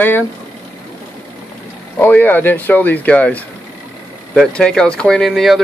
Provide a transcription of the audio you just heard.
Man. Oh yeah, I didn't show these guys. That tank I was cleaning the other